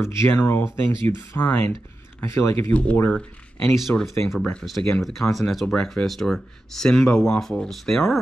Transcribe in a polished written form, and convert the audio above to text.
General things you'd find, I feel like, if you order any sort of thing for breakfast. Again, with the continental breakfast or Simba waffles. They are